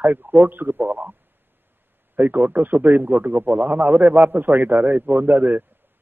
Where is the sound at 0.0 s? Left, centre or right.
Right.